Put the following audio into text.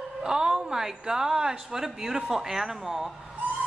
Oh my gosh, what a beautiful animal.